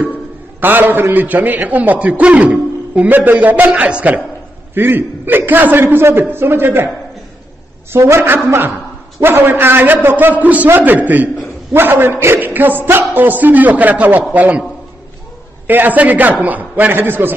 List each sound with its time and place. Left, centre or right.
0.6 s a man's voice: right
7.9 s a man's voice: right
9.2 s a man's voice: right
15.6 s speech: right